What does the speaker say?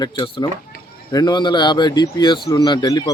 చేస్తున్నాం. 250 డిపిఎస్లు ఉన్న ఢిల్లీ.